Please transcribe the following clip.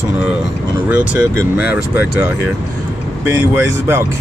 On a real tip, getting mad respect out here. But anyways, it's about